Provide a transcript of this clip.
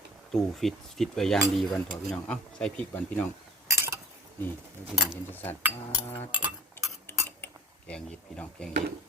ตู้ฟิตฟิตไว้อย่างดีวันเถอะพี่น้อง เอ้าใส่พริกบันพี่น้อง นี่พี่น้องเห็นชัดๆป๊าด แกงเห็ดพี่น้องแกงเห็ด